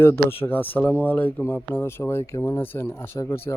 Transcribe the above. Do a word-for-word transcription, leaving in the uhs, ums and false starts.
প্রিয় দর্শক, আসসালামু আলাইকুম। আপনারা সবাই কেমন আছেন? আশা করছি।